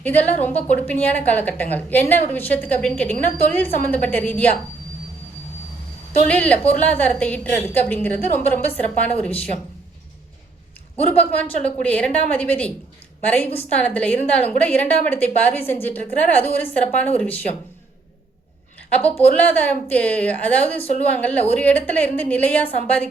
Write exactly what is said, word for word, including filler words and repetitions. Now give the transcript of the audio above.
இதெல்லாம் ரொம்ப கொடுப்பினியான காலகட்டங்கள். என்ன ஒரு விஷயத்துக்கு அப்படின்னு கேட்டிங்கன்னா, தொழில் சம்மந்தப்பட்ட ரீதியாக தொழிலில் பொருளாதாரத்தை ஈட்டுறதுக்கு அப்படிங்கிறது ரொம்ப ரொம்ப சிறப்பான ஒரு விஷயம். குரு பகவான் சொல்லக்கூடிய இரண்டாம் அதிபதி மறைவு ஸ்தானத்தில் இருந்தாலும் கூட இரண்டாம் இடத்தை பார்வை செஞ்சிட்டு இருக்கிறார். அது ஒரு சிறப்பான ஒரு விஷயம். அப்போ பொருளாதாரம் அதாவது சொல்லுவாங்கல்ல, ஒரு இடத்துல இருந்து நிலையா சம்பாதி.